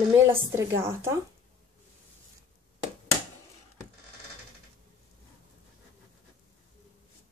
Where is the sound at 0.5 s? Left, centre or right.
Centre.